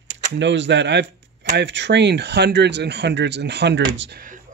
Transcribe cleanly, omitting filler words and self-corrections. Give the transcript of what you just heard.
knows that I've trained hundreds and hundreds and hundreds